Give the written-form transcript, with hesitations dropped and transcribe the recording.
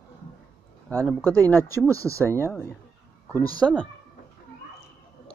Yani bu kadar inatçı mısın sen ya? Konuşsana.